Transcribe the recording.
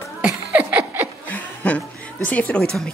Dus ze heeft er ooit van.